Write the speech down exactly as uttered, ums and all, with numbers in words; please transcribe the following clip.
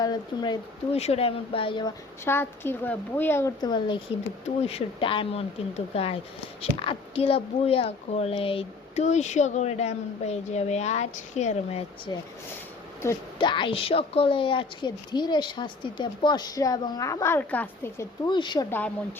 পারলে তোমরা দুইশো ডায়মন্ড পাওয়া যাবে। সাত কিল করে বুইয়া করতে পারলে কিন্তু দুইশো ডায়মন্ড কিন্তু গাইস, সাত কিলো বুইয়া করলে দুইশো করে ডায়মন্ড পেয়ে যাবে আজকের ম্যাচে। তো তাই সকলে আজকে ধীরে শাস্তিতে বসে এবং আমার কাছ থেকে দুইশো ডায়মন্ড।